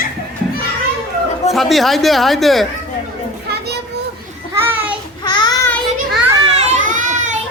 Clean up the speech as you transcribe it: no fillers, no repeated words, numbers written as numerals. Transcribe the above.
সাদি, হাই দে, হাই দে। সাদি আপু, high high high.